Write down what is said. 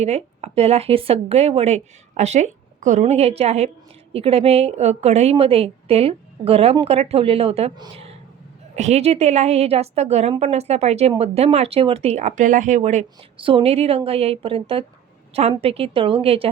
आपल्याला हे सगळे वडे असे करून घ्यायचे आहे. इकडे मी कढईमध्ये तेल गरम करत ठेवलेलं होतं. हे जे तेल आहे हे जास्त गरम पण नसलं पाहिजे. मध्यम आचेवरती आपल्याला हे वडे सोनेरी रंग येईपर्यंत छानपैकी तळून घ्यायचे.